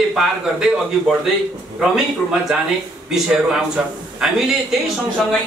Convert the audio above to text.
पार गर्दै अघि बढ्दै क्रमिक रूपमा जाने विषयहरू आउँछ। हामीले त्यही सँगसँगै।